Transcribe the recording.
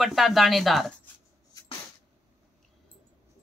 दुपट्टा दानेदार।